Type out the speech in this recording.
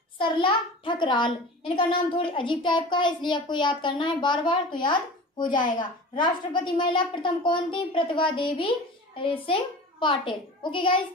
सरला ठकराल। इनका नाम थोड़ी अजीब टाइप का है, इसलिए आपको याद करना है बार बार, तो याद हो जाएगा। राष्ट्रपति महिला प्रथम कौन थी? Pratibha Devi Singh Patil. Okay guys.